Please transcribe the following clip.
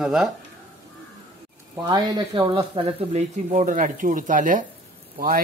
പായലൊക്കെ ഉള്ള സ്ഥലത്ത് bleaching powder അടിച്ചു കൊടുത്താൽ.